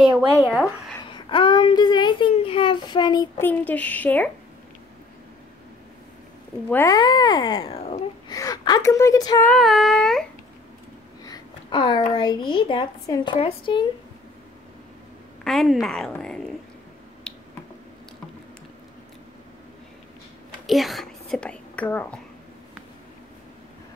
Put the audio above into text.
Away. Does anything have anything to share? Well, I can play guitar. Alrighty, that's interesting. I'm Madeline. Ugh, I sit by a girl.